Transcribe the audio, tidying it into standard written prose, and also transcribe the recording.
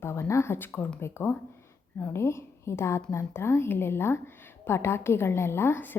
ದೀಪವನ್ನು ಹಚ್ಕೊಳ್ಬೇಕು. ನೋಡಿ, ಇದಾದ ನಂತರ ಇಲ್ಲೆಲ್ಲ ಪಟಾಕಿಗಳನ್ನೆಲ್ಲ.